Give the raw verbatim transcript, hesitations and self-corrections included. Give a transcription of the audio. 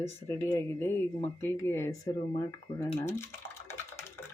ರೆಡಿಯಾಗಿದೆ. ಈಗ ಮಕ್ಕಳಿಗೆ ಸರ್ವ್ ಮಾಡಿಕೊಡೋಣ.